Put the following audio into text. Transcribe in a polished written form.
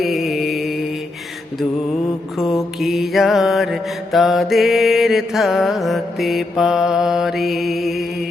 দুঃখ কি আর তাদের থাকতে পারে?